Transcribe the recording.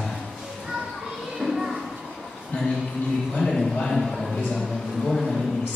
Na nilipoenda nyumbani nikauliza Mungu, mbona na mimi?